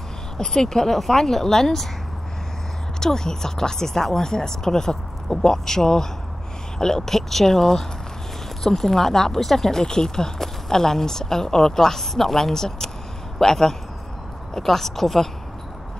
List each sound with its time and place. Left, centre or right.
0.5 s a woman's voice: centre
3.0 s a woman's voice: centre